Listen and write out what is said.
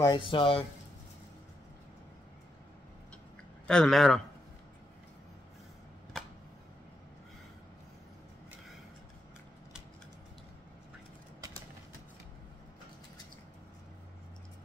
So doesn't matter.